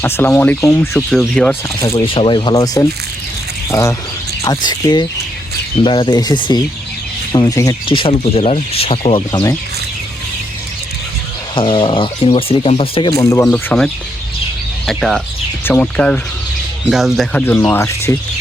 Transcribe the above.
আসসালামু আলাইকুম সুপ্রিয় ভিউয়ার্স, আশা করি সবাই ভালো আছেন। আজকে বেড়াতে এসেছি ময়মনসিংহের ত্রিশাল উপজেলার সাকোয়া গ্রামে। ইউনিভার্সিটি ক্যাম্পাস থেকে বন্ধুবান্ধব সমেত একটা চমৎকার গাছ দেখার জন্য আসছি।